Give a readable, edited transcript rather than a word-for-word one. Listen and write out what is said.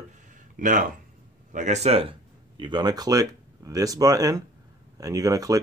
Now, like I said, you're going to click this button and you're going to click